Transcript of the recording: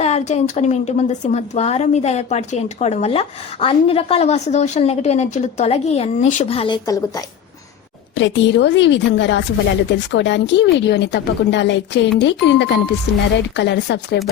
తయారు చేయించుకొని మీ ఇంటి ముందు సింహద్వారం మీద ఏర్పాటు చేయించుకోవడం వల్ల అన్ని రకాల వాస్తుదోషాలు, నెగటివ్ ఎనర్జీలు తొలగి అన్ని శుభాలే కలుగుతాయి. ప్రతిరోజు ఈ విధంగా రాశి ఫలాలు తెలుసుకోవడానికి వీడియోని తప్పకుండా లైక్ చేయండి. క్రింద కనిపిస్తున్న red colour subscribe.